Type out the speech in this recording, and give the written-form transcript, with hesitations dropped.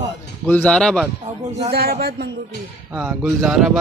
गुलजाराबाद। गुलजाराबाद मंगोपीर। हाँ, गुलजाराबाद।